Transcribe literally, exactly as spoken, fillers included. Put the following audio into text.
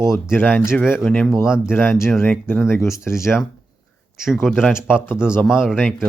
O direnci ve önemli olan direncin renklerini de göstereceğim. Çünkü o direnç patladığı zaman renkler